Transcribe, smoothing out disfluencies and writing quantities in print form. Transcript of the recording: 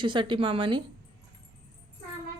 साठी मामाने. मामा.